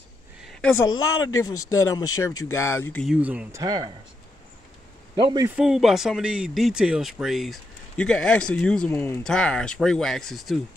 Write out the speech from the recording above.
There's a lot of different stuff I'm going to share with you guys you can use on tires. Don't be fooled by some of these detail sprays. You can actually use them on tires, spray waxes too.